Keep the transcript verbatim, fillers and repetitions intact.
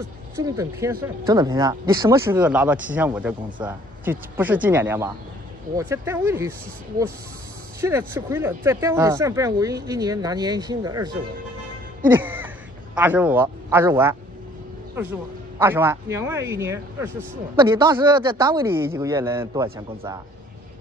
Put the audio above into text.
中等偏上。中等偏上。你什么时候拿到七千五这工资啊？就不是近两年吧？我在单位里是，我现在吃亏了，在单位里上班，我一一年拿年薪的二十五。一年二十五，二十五万。二十万。二十万。两万一年，二十四万。那你当时在单位里一个月能多少钱工资啊？